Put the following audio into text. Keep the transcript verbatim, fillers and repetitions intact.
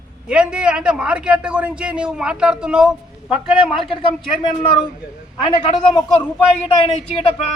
ఏంది అంటే మార్కెట్ గురించి నీవు మాట్లాడుతున్నావు, పక్కనే market committee chairman ఉన్నారు, ఆయనకు అడుగుదాం. ఒక్క రూపాయి గిట ఆయన ఇచ్చి గిట.